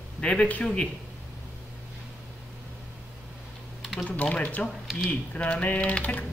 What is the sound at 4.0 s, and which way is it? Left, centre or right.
Speech, left.